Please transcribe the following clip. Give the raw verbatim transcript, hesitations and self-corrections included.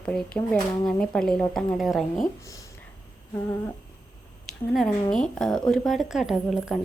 അപ്പോഴേക്കും വേളാങ്കണ്ണി പള്ളിയിലോട്ട് അങ്ങോട്ട് ഇറങ്ങി. അങ്ങനെ ഇറങ്ങി ഒരുപാട് കടകളൊക്കെ ഉണ്ട്.